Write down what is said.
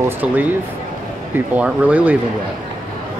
Supposed to leave. People aren't really leaving yet.